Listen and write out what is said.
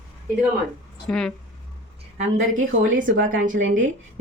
ఇదిగో మా అందరికీ హోలీ శుభాకాంక్షలు అండి.